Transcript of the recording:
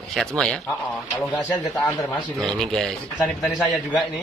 Sehat semua ya? Kalau nggak sehat kita antar, Mas, ini. Nah, ini guys. Petani-petani saya juga ini.